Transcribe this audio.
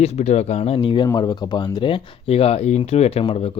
ಬಿಟ್ಟಿರೋ ಕಾರಣ ನೀವೇನು ಮಾಡಬೇಕಪ್ಪ ಅಂದರೆ, ಈಗ ಈ ಇಂಟರ್ವ್ಯೂ ಅಟೆಂಡ್ ಮಾಡಬೇಕು.